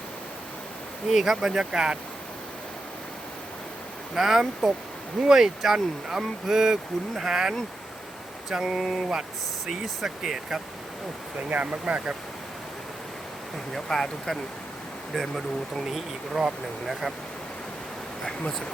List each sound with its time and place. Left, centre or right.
1.0 s speech: centre
4.1 s speech: centre
8.7 s speech: centre
11.4 s speech: right
13.7 s speech: centre